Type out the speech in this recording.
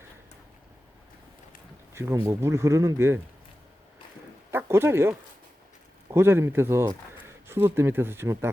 지금 뭐 물이 흐르는 게 딱 그 자리요. 그 자리 밑에서 수도대 밑에서 지금 딱.